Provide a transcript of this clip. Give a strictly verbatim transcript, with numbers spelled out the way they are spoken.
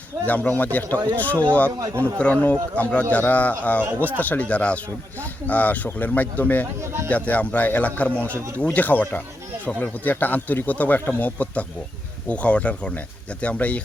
যে আমরা মাঝে একটা উৎস হোক, অনুপ্রেরণা হোক, আমরা যারা আহ, অবস্থাশালী যারা আসুন, সকলের মাধ্যমে যাতে আমরা এলাকার মানুষের প্রতি ওই যে খাওয়াটা, সকলের প্রতি একটা আন্তরিকতা বা একটা মহব্বত থাকবো ও খাওয়াটার কারণে, যাতে আমরা এই।